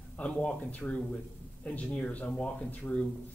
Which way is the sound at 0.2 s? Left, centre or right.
Centre.